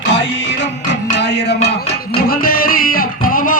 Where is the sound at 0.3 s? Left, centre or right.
Left.